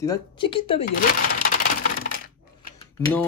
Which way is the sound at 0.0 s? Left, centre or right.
Centre.